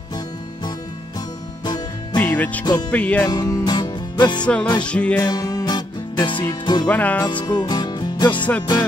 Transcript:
Pívečko pijem, vesele žijem, desítku, dvanáctku do sebe.